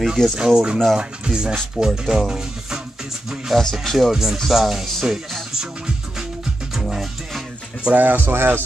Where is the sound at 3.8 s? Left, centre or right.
Centre.